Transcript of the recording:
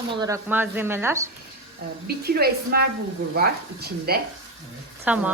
Tam olarak malzemeler. 1 kilo esmer bulgur var içinde. Tamam.